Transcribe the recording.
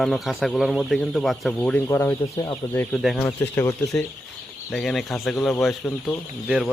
খাঁচাগুলোর মধ্যে কিন্তু বাচ্চা বোর্ডিং করা হইতেছে, আপনাদের একটু দেখানোর চেষ্টা করতেছি। দেখেন এই খাঁচাগুলোর বয়স কিন্তু 1.5।